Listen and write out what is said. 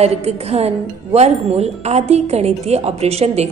वर्ग, घन, वर्गमूल आदि गणितीय ऑपरेशन।